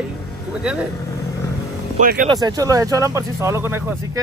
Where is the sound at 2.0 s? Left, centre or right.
Right.